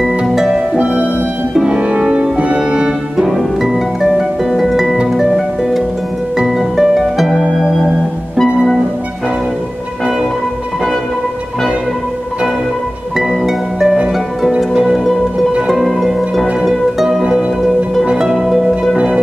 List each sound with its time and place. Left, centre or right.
0.3 s harp: centre
0.7 s music: right
3.2 s harp: centre
13.3 s music: centre
14.7 s music: centre
15.7 s music: centre